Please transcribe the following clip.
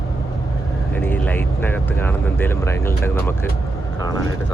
ഇനി ഈ ലൈറ്റിനകത്ത് കാണുന്ന എന്തെങ്കിലും മൃഗങ്ങളുണ്ടെങ്കിൽ നമുക്ക് കാണാനായിട്ട്.